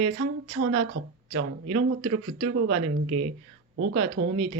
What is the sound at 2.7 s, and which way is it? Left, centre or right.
Speech, centre.